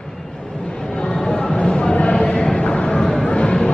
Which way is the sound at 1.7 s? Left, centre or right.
Left.